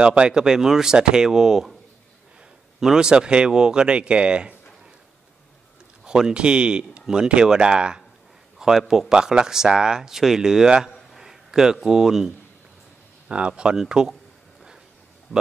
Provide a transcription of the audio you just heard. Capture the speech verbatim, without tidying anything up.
ต่อไปก็เป็นมนุษยเทโว มนุษยเทโวก็ได้แก่ คนที่เหมือนเทวดา คอยปกปักรักษาช่วยเหลือ เกื้อกูล ผ่อนทุกข์